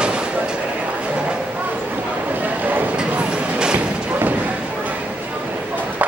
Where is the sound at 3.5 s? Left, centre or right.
Centre.